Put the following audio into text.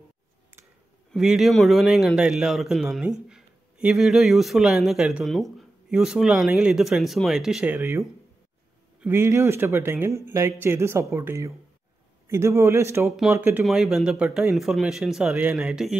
Video മുഴുവനായും കണ്ട എല്ലാവർക്കും നന്ദി. ഈ വീഡിയോ യൂസ്ഫുൾ ആയെന്ന് കരുതുന്നു. യൂസ്ഫുൾ ആണെങ്കിൽ ഇത് ഫ്രണ്ട്സുമായിട്ട് ഷെയർ ചെയ്യൂ. വീഡിയോ ഇഷ്ടപ്പെട്ടെങ്കിൽ ലൈക്ക് ചെയ്ത് സപ്പോർട്ട് ചെയ്യൂ. ഇതുപോലെ സ്റ്റോക്ക് മാർക്കറ്റുമായി ബന്ധപ്പെട്ട ഇൻഫർമേഷൻസ് അറിയാനായിട്ട് ഈ